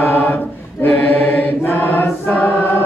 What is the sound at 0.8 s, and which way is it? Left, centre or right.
Mantra, left.